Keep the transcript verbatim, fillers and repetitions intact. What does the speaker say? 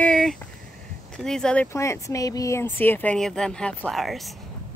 To these other plants maybe and see if any of them have flowers.